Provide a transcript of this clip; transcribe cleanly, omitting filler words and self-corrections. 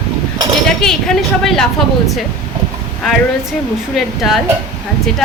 যেটাকে এখানে সবাই লাফা বলছে। আর রয়েছে মুসুরের ডাল, আর যেটা